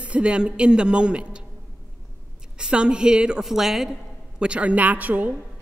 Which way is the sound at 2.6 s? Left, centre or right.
Centre.